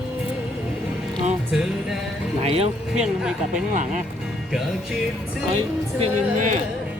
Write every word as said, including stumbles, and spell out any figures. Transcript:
เอา ไหนเอาเครื่องทำไมกลับไปข้างหลังอ่ะ เฮ้ยเครื่องไปข้างหน้า